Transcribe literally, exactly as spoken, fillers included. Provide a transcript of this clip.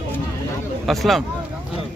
Aslam.